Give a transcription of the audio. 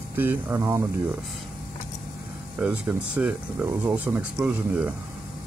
50 and 100 US. As you can see, there was also an explosion here.